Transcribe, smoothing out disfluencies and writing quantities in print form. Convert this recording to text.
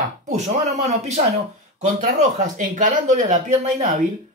Puso mano a mano a Pisano contra Rojas, encarándole a la pierna inhábil.